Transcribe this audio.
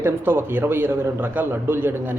ఐటమ్స్తో ఒక 20-22 రకాల లడ్డూలు చేయడం కానీ.